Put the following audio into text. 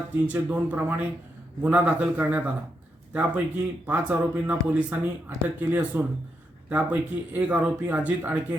302 प्रमाणे गुन्हा दाखल करण्यात आला. त्यापैकी 5 आरोपींना पोलिसांनी अटक केली असून त्यापैकी एक आरोपी अजित अडके.